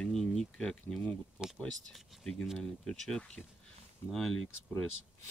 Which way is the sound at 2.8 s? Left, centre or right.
Centre.